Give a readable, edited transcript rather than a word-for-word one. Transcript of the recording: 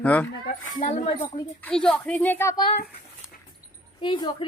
હા. લાલભાઈ પકડી ઈ જોખરી ને કાપા, ઈ જોખરી.